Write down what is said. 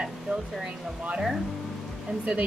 Filtering the water, and so they